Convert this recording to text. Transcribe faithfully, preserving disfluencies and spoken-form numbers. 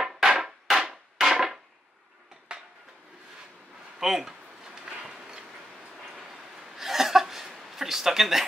Boom. Pretty stuck in there.